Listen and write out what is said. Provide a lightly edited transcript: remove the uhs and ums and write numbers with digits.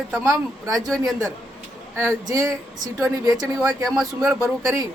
તમામ રાજ્યોની અંદર જે સીટોની વહેંચણી હોય કે એમાં સુમેળ ભરવું કરી.